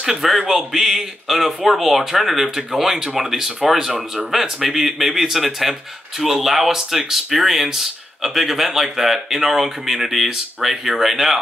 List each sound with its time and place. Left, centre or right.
0.0 s speech: centre